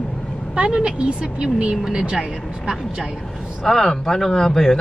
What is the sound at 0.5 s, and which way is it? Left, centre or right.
Speech, right.